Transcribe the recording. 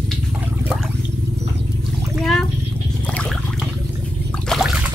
Yeah.